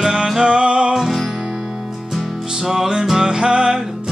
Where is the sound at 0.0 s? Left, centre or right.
Centre.